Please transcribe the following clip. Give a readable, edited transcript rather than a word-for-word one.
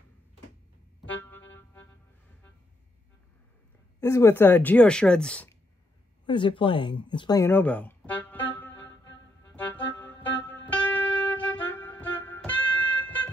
This is with GeoShreds. What is it playing? It's playing an oboe.